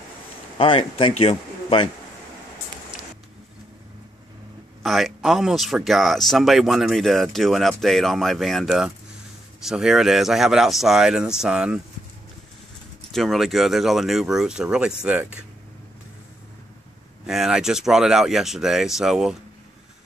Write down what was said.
All right, thank you. Bye. I almost forgot. Somebody wanted me to do an update on my Vanda. So here it is. I have it outside in the sun. It's doing really good. There's all the new roots. They're really thick. And I just brought it out yesterday, so we'll